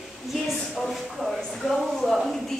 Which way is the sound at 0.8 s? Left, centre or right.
Centre.